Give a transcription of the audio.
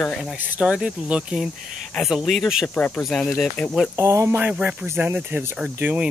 And I started looking as a leadership representative at what all my representatives are doing.